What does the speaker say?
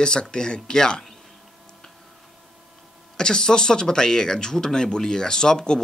सकते हैं क्या? अच्छा, सच सच बताइएगा, झूठ नहीं बोलिएगा, सबको।